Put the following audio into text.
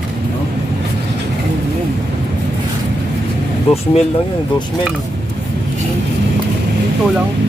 No? Ano yun? 2,000 lang yan, 2,000. Ito lang.